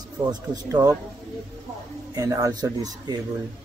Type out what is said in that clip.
Force to stop and also disable.